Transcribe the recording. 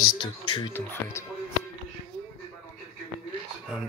De pute en fait.